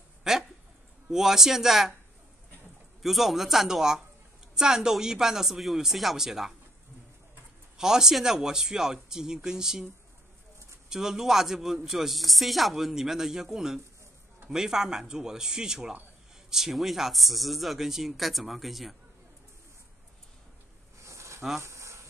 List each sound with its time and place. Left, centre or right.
0.2 s a sound: centre
1.1 s a man's voice: centre
3.0 s a man's voice: centre
7.7 s a man's voice: centre
10.9 s a man's voice: centre
21.0 s a sound: right